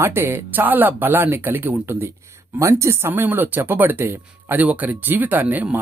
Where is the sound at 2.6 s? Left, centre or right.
Right.